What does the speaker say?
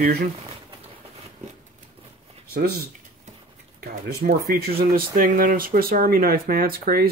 Fusion. So this is, God, there's more features in this thing than a Swiss Army knife, man. It's crazy.